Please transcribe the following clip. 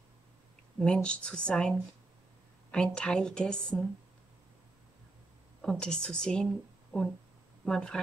Mensch zu sein, ein Teil dessen und das zu sehen, und man fragt.